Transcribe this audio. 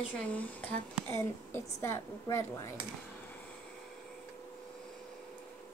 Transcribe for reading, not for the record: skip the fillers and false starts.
Measuring cup, and it's that red line.